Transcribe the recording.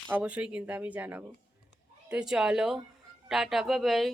অবশ্যই কিন্তু আমি জানাবো। তো চলো, টাটা, বাই।